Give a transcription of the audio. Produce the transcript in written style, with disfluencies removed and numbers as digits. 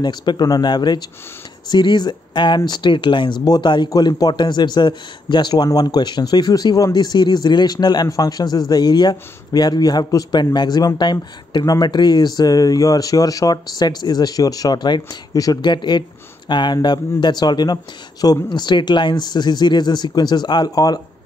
Expect on an average. Series and straight lines, both are equal importance. It's a just one question. So if you see from this series, relational and functions is the area where we have to spend maximum time. Trigonometry is your sure shot, sets is a sure shot, right? You should get it, and that's all. So straight lines, series and sequences are all.